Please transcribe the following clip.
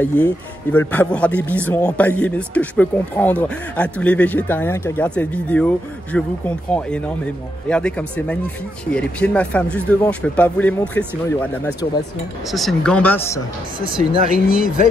Ils veulent pas voir des bisons empaillés, mais ce que je peux comprendre à tous les végétariens qui regardent cette vidéo, je vous comprends énormément. Regardez comme c'est magnifique. Il y a les pieds de ma femme juste devant, je peux pas vous les montrer, sinon il y aura de la masturbation. Ça c'est une gambasse, ça c'est une araignée.